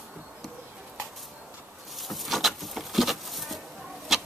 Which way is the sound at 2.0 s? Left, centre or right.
Centre.